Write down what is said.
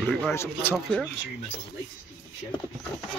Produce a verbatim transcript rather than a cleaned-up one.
Right up the top here.